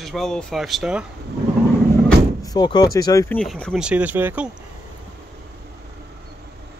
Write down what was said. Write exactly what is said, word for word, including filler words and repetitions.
As well, all five star. Forecourt is open, you can come and see this vehicle.